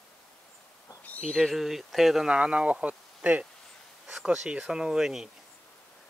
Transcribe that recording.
入れる程度の穴を掘って、少しその上に。